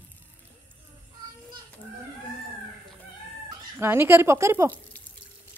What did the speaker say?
ആ, ഇനി കയറിപ്പോ, കയറിപ്പോ.